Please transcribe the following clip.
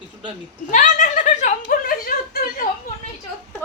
কিছুটা মিথ্যা। না না না, সম্পূর্ণই সত্য, সম্পূর্ণই সত্য।